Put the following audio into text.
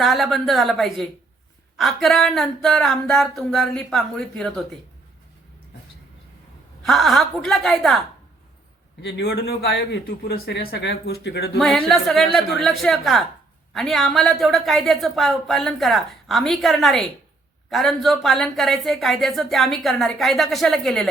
10ला बंद झाला पाहिजे. 11 नंतर आमदार तुंगारली पांगुळीत फिरत होते. हा हा कुठला कायदा? म्हणजे निवडणूक आयोग हेतू पुरस्सर या सगळ्या गोष्टीकडे दुर्लक्ष मग ह्यांना सगळ्यांना करतोय असं म्हणायचं दुर्लक्ष का? आणि आम्हाला तेवढं कायद्याचं पालन करा, आम्ही करणार आहे. कारण जो पालन करायचंय कायद्याचं ते आम्ही करणार आहे. कायदा कशाला केलेला आहे?